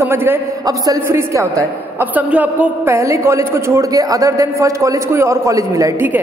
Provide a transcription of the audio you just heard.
समझ गए। अब सेल्फ फ्रीज क्या होता है? अब समझो आपको पहले कॉलेज को छोड़ के other than first college कोई और कॉलेज मिला है, ठीक है।